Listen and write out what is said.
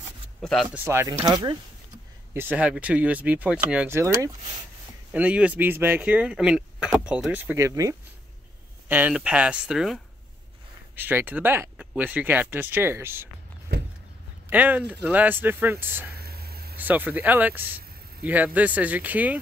Without the sliding cover. You still have your two USB ports and your auxiliary. And the USBs back here, I mean cup holders, forgive me. And a pass through straight to the back with your captain's chairs. And the last difference, so for the LX, you have this as your key.